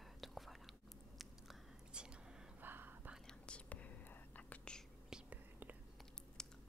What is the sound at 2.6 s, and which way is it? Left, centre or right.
Whispering, right.